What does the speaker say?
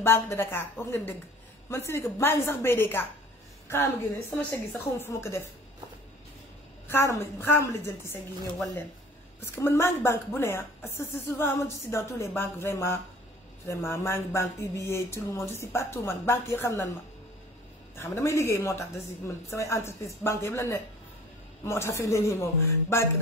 Banque de Dakar, wax ngeen dëgg. Man c'est que maa ngi sax BDK. Xaaral ma génne sama chèque yi sax, xawma fu ma ko def. Xaaral ma lijjanti chèque yi ñëw wan leen, parce que man maa ngi banque bu ne. Ah, c'est souvent man je suis dans tous les banques, vraiment, vraiment. Maa ngi banque UBA, tout le monde, je suis partout. Man banque yi xam nan ma, xam damay liggéey, moo tax da si man samay entreprise banque yëpp la ne. Moo tax fi mu ne nii moom banque.